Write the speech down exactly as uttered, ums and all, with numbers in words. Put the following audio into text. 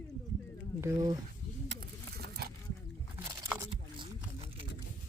ดู